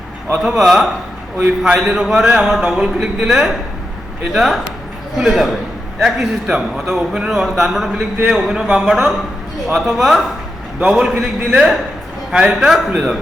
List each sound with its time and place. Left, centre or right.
0.3 s a man's voice: centre
1.4 s a man's voice: centre
1.8 s a man's voice: centre